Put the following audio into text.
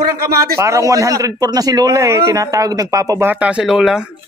Kamatis. Parang 104 na si Lola eh. Tinatawag, nagpapabata si Lola.